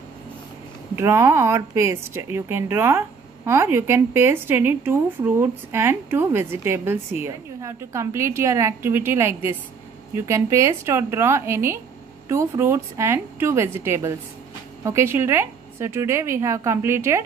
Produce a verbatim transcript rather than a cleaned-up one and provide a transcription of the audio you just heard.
Draw or paste. You can draw or you can paste any two fruits and two vegetables here. You have to complete your activity like this. You can paste or draw any two fruits and two vegetables. Okay children. So today we have completed.